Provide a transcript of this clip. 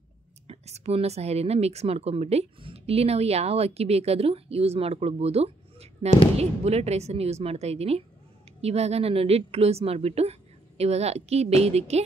ಸ್ಪೂನ್ನ ಸಹಾಯದಿಂದ ಮಿಕ್ಸ್ ಮಾಡ್ಕೊಂಬಿಟ್ಟು ಇಲ್ಲಿ ನಾವು ಯಾವ ಅಕ್ಕಿ ಬೇಕಾದರೂ ಯೂಸ್ ಮಾಡ್ಕೊಳ್ಬೋದು. ನಾನಿಲ್ಲಿ ಬುಲೆಟ್ ರೈಸನ್ನು ಯೂಸ್ ಮಾಡ್ತಾಯಿದ್ದೀನಿ. ಇವಾಗ ನಾನು ಲಿಡ್ ಕ್ಲೋಸ್ ಮಾಡಿಬಿಟ್ಟು ಇವಾಗ ಅಕ್ಕಿ ಬೇಯೋದಕ್ಕೆ.